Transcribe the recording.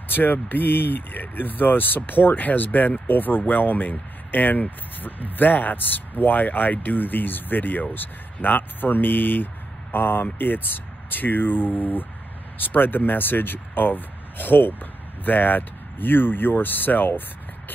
The support has been overwhelming, and that's why I do these videos. Not for me, it's to spread the message of hope that you yourself